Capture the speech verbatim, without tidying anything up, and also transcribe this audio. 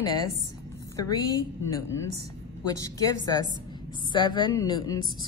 Minus three newtons, which gives us seven newtons.